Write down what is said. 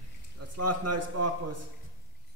That's last night's sparklers.